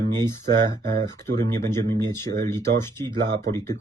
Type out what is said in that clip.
Miejsce, w którym nie będziemy mieć litości dla polityków.